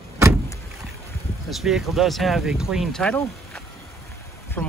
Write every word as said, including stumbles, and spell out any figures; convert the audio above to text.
This vehicle does have a clean title. From